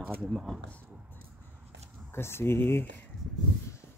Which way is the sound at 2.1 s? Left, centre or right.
Left.